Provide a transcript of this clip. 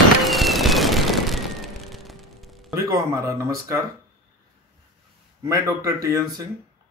सभी को हमारा नमस्कार। मैं doctor TN Singh,